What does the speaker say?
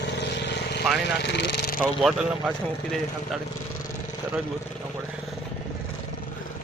પાણી નાખી દીધું. હવે બોટલને પાછળ મૂકી દઈએ સંતાડી, દરરોજ ગોતવી ન પડે.